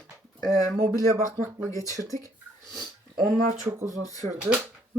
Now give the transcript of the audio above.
Mobilya bakmakla geçirdik. Onlar çok uzun sürdü.